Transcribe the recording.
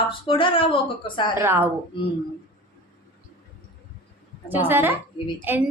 కూడా రావు ఒక్కొక్కసారి. రావు. చూసారా? ఇవి.